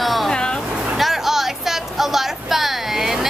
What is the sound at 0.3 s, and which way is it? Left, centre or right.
Vehicle, left.